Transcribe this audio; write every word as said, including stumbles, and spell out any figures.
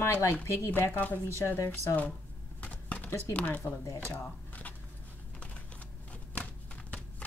Might like piggyback off of each other, so just be mindful of that, y'all.